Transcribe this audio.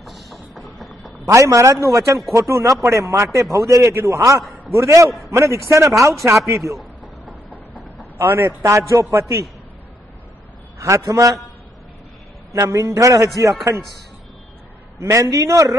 ભાઈ મહારાજનું વચન ખોટું ન પડે માટે ભવદેવે કીધું, હા ગુરુદેવ, મને દીક્ષાના ભાવ છે, આપી દો. અને તાજો પતિ, હાથમાં ના મીંઢળ હજી અખંડ, મહેંદીનો.